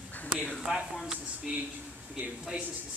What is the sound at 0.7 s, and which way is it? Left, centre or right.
Speech, centre.